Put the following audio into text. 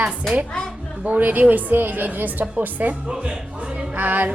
আছে, বউ রেডি হয়েছে, এই যে ড্রেসটা পরছে। আর।